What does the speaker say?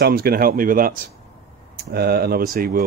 Sam's going to help me with that, and obviously